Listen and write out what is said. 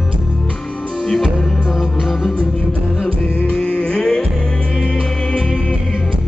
You better love loving and you better behave.